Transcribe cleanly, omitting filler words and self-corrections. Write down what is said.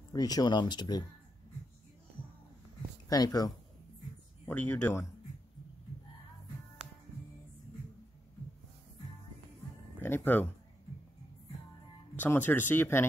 What are you chewing on, Mr. Blue? Penny Pooh, what are you doing? Penny Pooh. Someone's here to see you, Penny.